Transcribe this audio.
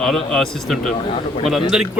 ఆశిస్తుంటారు. వాళ్ళందరికీ.